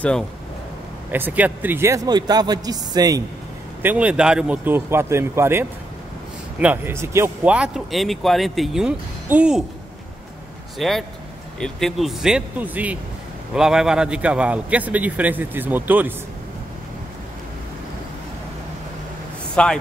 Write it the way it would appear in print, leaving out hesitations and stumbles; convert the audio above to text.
Essa aqui é a 38ª de 100. Tem um lendário motor 4M40. Não, esse aqui é o 4M41U, certo? Ele tem 200 e lá vai varado de cavalo. Quer saber a diferença entre os motores? Saiba.